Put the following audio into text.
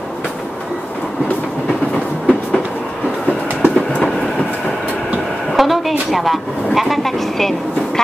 この電車は高崎線。